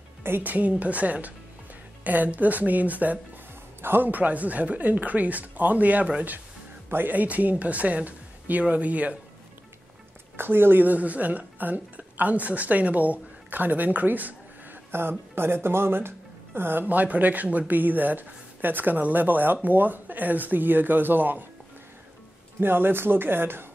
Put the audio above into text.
18%. And this means that home prices have increased on the average by 18% year over year. Clearly, this is an unsustainable kind of increase, but at the moment, my prediction would be that that's going to level out more as the year goes along. Now let's look at